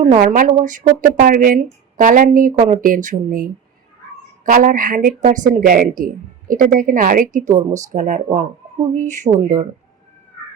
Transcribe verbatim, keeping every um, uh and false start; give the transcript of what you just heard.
Normal wash করতে পারবেন, colour নিয়ে কোনো টেনশন নেই, colour hundred percent guarantee. এটা দেখেন আরেকটি তরমুজ কালার, ওয়াও, খুবই সুন্দর।